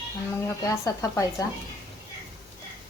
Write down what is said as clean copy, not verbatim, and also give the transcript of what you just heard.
आणि मग ह्या असा थापायचा.